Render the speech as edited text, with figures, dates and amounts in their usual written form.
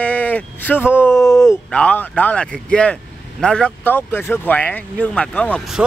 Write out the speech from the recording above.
Sư phụ. Đó, đó là thịt dê. Nó rất tốt cho sức khỏe, nhưng mà có một số.